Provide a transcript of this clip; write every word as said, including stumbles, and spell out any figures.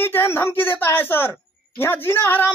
Time धमकी देता है सर। यहाँ जीना हराम।